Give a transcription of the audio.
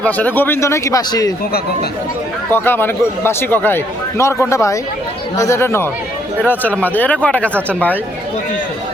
বাসা এটা গোবিন্দ নাকি বাসি? ককা মানে বাসি ককাই। নর কোনটা ভাই? এই যে এটা নর, এটা হচ্ছে মাদি। এটা কয় টাকা চাচ্ছেন ভাই?